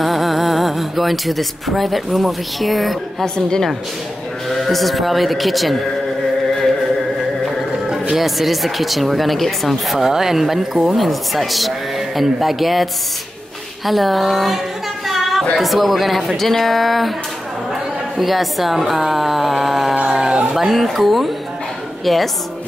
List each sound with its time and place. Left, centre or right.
0.0 s speech: centre
3.3 s a woman's voice: centre
4.5 s speech: centre
8.1 s speech: centre
9.9 s speech: centre
13.8 s speech: centre
18.1 s a woman's voice: centre
20.1 s a sound: centre
20.5 s a woman's voice: centre